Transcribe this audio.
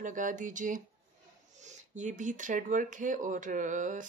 लगा दीजिए। ये भी थ्रेड वर्क है और।